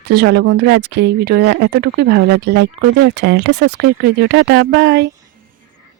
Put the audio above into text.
তো চলো বন্ধুরা, আজকের এই ভিডিওটা এতটুকুই। ভালো লাগলে লাইক করে দিও আর চ্যানেলটা সাবস্ক্রাইব করে দিও। Tata, bye.